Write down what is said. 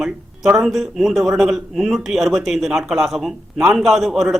தொடர்ந்து 3 வருடங்கள் 365 நாட்களாகவும், நான்காவது வருட.